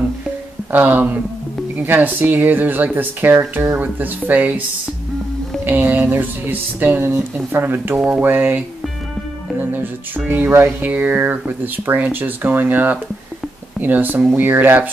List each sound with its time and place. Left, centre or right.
0.7 s speech: right
5.7 s speech: right